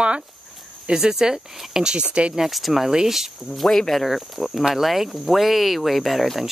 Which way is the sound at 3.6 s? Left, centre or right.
Centre.